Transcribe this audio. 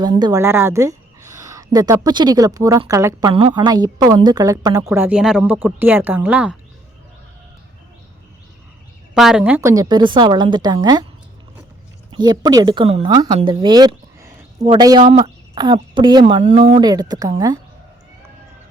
வந்து வளராது. இந்த தப்பு செடிகளை பூரா கலெக்ட் பண்ணணும். ஆனால் இப்போ வந்து கலெக்ட் பண்ணக்கூடாது, ஏன்னா ரொம்ப குட்டியாக இருக்காங்களா. பாருங்கள், கொஞ்சம் பெருசாக வளர்ந்துட்டாங்க. எப்படி எடுக்கணும்னா அந்த வேர் உடையாமல் அப்படியே மண்ணோடு எடுத்துக்கோங்க.